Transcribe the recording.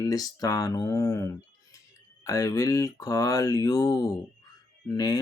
పిలుస్తాను. I will call you. నేను.